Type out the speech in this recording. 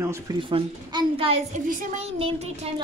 That was pretty fun. And guys, if you say my name 3 times,